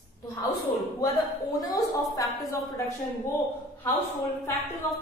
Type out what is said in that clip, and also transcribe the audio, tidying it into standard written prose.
तो household who are the owners of factors of production, वो house hold factors of